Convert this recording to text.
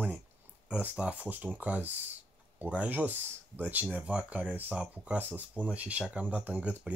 Ăsta a fost un caz curajos de cineva care s-a apucat să spună și și-a cam dat în gât.